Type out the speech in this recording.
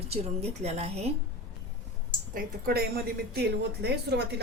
चिरून घेतलेला आहे. आता इथं कढईमध्ये मी तेल ओतलंय. सुरुवातीला.